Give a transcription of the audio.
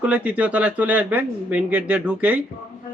করলে তৃতীয় তলায় চলে আসবেন, মেইন গেট দিয়ে ঢুকেই।